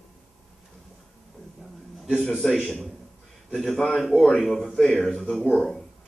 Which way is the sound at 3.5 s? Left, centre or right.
Centre.